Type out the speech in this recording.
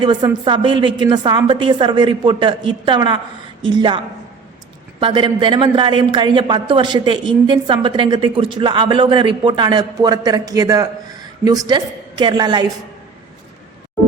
ദിവസം സഭയിൽ വെക്കുന്ന സാമ്പത്തിക സർവേ റിപ്പോർട്ട് ഇത്തവണ ഇല്ല. പകരം ധനമന്ത്രാലയം കഴിഞ്ഞ 10 വർഷത്തെ ഇന്ത്യൻ സമ്പദ് രംഗത്തെക്കുറിച്ചുള്ള അവലോകന റിപ്പോർട്ടാണ് പുറത്തിറക്കിയത്. News desk, Kerala life.